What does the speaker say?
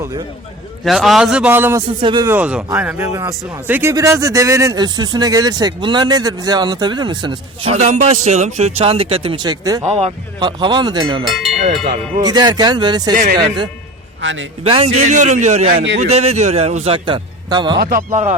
Oluyor. Yani ağzı bağlamasının sebebi o zaman. Aynen, birbirine astırmaz. Peki biraz da devenin süsüne gelirsek bunlar nedir, bize anlatabilir misiniz? Şuradan başlayalım. Şu çan dikkatimi çekti. Havan. Hava mı deniyor ona? Evet abi, bu Giderken böyle ses devenin çıkardı. Hani sireni Ben geliyorum gibi. Ben diyor yani. Bu geliyorum. deve diyor yani uzaktan. Tamam. Hataplar.